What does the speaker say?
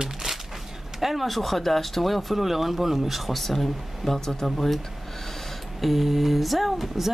אין משהו חדש, אתם רואים, אפילו לרנבולום יש חוסרים בארצות הברית. זהו, זה.